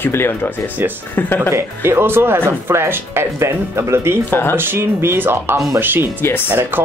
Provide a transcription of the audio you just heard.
Qubeley Androids, yes. Yes. Okay. It also has a flash advent ability for machine beasts or armed machines. Yes. At a